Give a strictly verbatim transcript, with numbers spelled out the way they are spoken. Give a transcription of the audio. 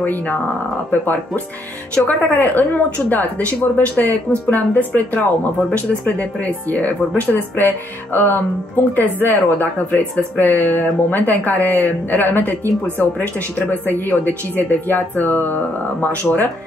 Eroina pe parcurs. Și o carte care, în mod ciudat, deși vorbește, cum spuneam, despre traumă, vorbește despre depresie, vorbește despre um, puncte zero, dacă vreți, despre momente în care realmente timpul se oprește și trebuie să iei o decizie de viață majoră.